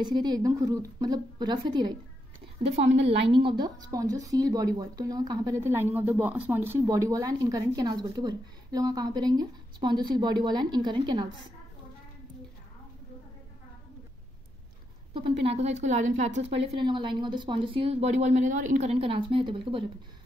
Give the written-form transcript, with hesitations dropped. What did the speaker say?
ऐसी रहती है एकदम खुरूद, मतलब रफ रहती, right. They form in the lining of the spongocoel body wall. तो लोग कहाँ पर रहते हैं? Lining of the spongocoel body wall and incurrent canals बोल के बोले। लोग कहाँ पे रहेंगे? Spongocoel body wall and incurrent canals. तो अपन पिनाकोसाइट्स को large and flat sales पढ़ ले, फिर इन लोग lining of the spongocoel body wall में रहते हैं और इनकरेंट कैनाल्स में रहते बोल के बोले।